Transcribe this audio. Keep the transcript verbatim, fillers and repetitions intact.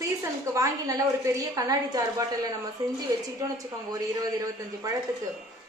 சீசனுக்கு வாங்கி நல்லா ஒரு பெரிய கண்ணாடி ஜார் பாட்டிலில் நம்ம செஞ்சு வச்சுக்கிட்டோம்னு வச்சுக்கோங்க, ஒரு இருபது இருபத்தஞ்சு பழத்துக்கு.